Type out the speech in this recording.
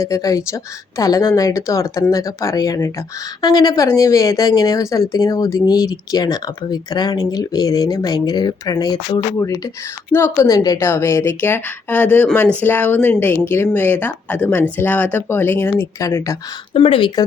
കഴിച്ചോ, തല നന്നായിട്ട് തോർത്തണം എന്നൊക്കെ പറയാണ് കേട്ടോ. അങ്ങനെ പറഞ്ഞ് വേദ ഇങ്ങനെ ഒരു സ്ഥലത്ത് ഇങ്ങനെ ഒതുങ്ങിയിരിക്കുകയാണ്. അപ്പോൾ വിക്രമാണെങ്കിൽ വേദേനെ ഭയങ്കര ഒരു പ്രണയത്തോട് കൂടിയിട്ട് നോക്കുന്നുണ്ട് കേട്ടോ. വേദയ്ക്ക് അത് മനസ്സിലാവുന്നുണ്ട്, എങ്കിലും വേദ അത് മനസ്സിലാവാത്ത പോലെ ഇങ്ങനെ നിൽക്കുകയാണ് കേട്ടോ. നമ്മുടെ വിക്രം.